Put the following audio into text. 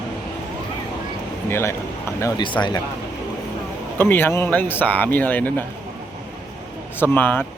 อันนี้อะไร Panel Design Lab ก็มีทั้งนักศึกษา มีอะไรนั่นนะ Smart.